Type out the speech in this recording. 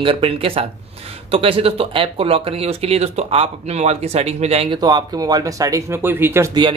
Fingerprint के साथ। तो कैसे दोस्तों ऐप को लॉक करेंगे, उसके लिए दोस्तों आप अपने मोबाइल की सेटिंग्स में जाएंगे तो आपके मोबाइल में सेटिंग्स में कोई फीचर्स दिया नहीं।